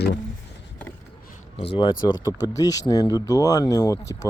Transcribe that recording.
Називається ортопедичний, індивідуальний, от, типа.